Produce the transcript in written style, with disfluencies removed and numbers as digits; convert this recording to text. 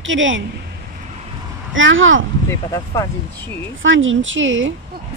It in，然后对，把它放进去。放进去。